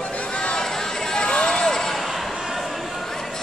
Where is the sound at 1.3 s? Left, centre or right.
Left.